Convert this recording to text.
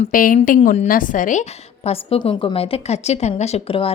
Painting ఉన్నా సరే పసుపు కుంకుమ అయితే ఖచ్చితంగా శుక్రవారం.